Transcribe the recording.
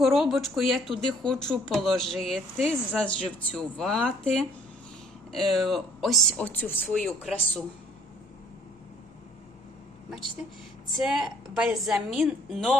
Коробочку я туди хочу положити, заживцювати ось оцю свою красу. Бачите, це бальзамін.